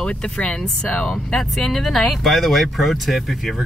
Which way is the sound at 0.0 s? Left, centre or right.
Centre.